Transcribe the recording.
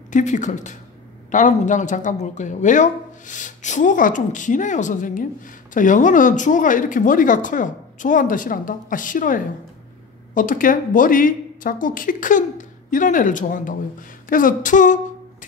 Difficult 라는 문장을 잠깐 볼 거예요. 왜요? 주어가 좀 기네요, 선생님. 자, 영어는 주어가 이렇게 머리가 커요. 좋아한다, 싫어한다? 아, 싫어해요. 어떻게? 머리 작고 키 큰 이런 애를 좋아한다고요. 그래서 too.